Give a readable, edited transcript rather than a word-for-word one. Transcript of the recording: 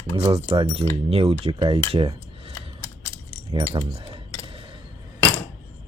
Zostańcie, nie uciekajcie. Ja tam.